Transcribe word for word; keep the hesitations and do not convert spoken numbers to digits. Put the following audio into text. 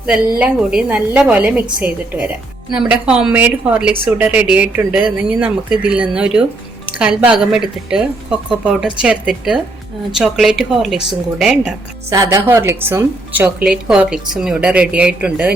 ഇതെല്ലാം കൂടി നല്ലപോലെ മിക്സ് ചെയ്തിട്ട് വരാം. നമ്മുടെ ഹോം മെയ്ഡ് ഹോർലിക്സ് ഇവിടെ റെഡി ആയിട്ടുണ്ട്. ഇനി നമുക്ക് ഇതിൽ നിന്നൊരു കാൽ ഭാഗം എടുത്തിട്ട് കൊക്കോ പൗഡർ ചേർത്തിട്ട് ചോക്ലേറ്റ് ഹോർലിക്സും കൂടെ ഉണ്ടാക്കാം. സാധാ ഹോർലിക്സും ചോക്ലേറ്റ് ഹോർലിക്സും ഇവിടെ റെഡി ആയിട്ടുണ്ട്.